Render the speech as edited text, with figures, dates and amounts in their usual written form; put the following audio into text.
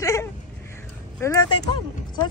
เร็วๆ ไตตัน